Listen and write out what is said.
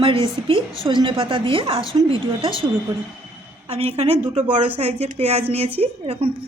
আমার রেসিপি সজনে পাতা দিয়ে আসুন ভিডিওটা শুরু করি। আমি এখানে দুটো বড় সাইজের পেঁয়াজ নিয়েছি, এরকম।